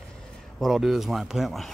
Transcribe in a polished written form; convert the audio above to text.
What I'll do is when I plant my